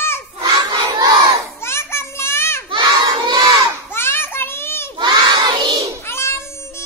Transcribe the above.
खा खरगोश। गा गमला। गा गमला। गा घड़ी। गा घड़ी।